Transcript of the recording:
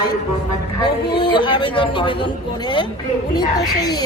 বহু আবেদন নিবেদন করে উনি তো সেই।